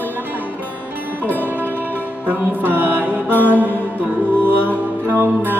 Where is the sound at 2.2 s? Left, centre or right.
Right.